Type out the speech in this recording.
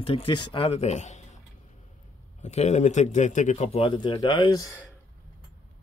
Take this out of there. Okay, let me take a couple out of there, guys.